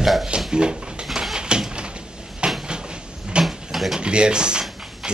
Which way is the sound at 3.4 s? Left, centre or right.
Centre.